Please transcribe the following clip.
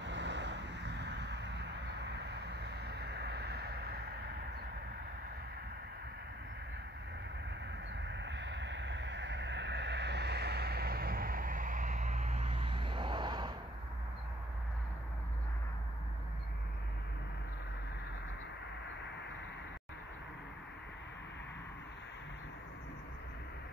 (no speech)